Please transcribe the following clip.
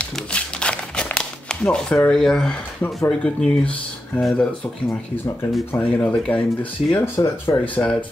It was not very good news that it's looking like he's not going to be playing another game this year. So that's very sad.